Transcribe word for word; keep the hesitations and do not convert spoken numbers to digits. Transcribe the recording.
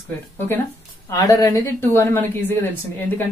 Square. ఓకేనా? Order అనేది two అని మనకి ఈజీగా తెలిసింది, ఎందుకంటే.